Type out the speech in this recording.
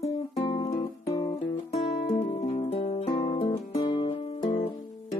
(no speech)